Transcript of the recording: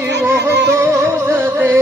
वो दोज़ख़े।